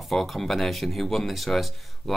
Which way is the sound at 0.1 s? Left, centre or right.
Centre.